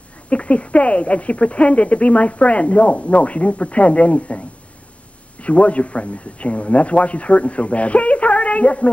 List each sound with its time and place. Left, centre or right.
0.3 s speech: left